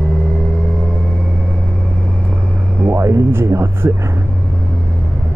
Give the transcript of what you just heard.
うわ、エンジン熱い。